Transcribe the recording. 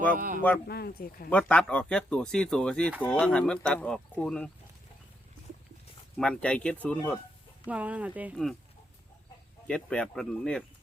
บ่ มากจริงค่ะ บ่ตัดออกแค่ตัวสี่ตัวกับสี่ตัวว่างั้นมันตัดออกคู่หนึงมันใจ70พด ว่าว่าไงเต้ 78เป็นเนี่ย